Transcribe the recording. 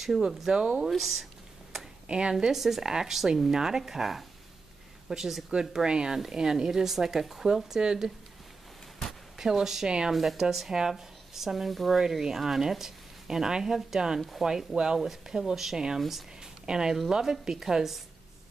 Two of those. And this is actually Nautica, which is a good brand, and it is like a quilted pillow sham that does have some embroidery on it. And I have done quite well with pillow shams, and I love it because